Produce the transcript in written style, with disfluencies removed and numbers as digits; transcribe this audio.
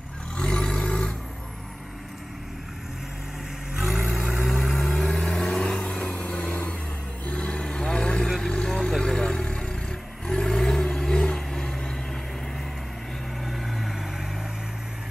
Daha 10 lira ne oldu acaba?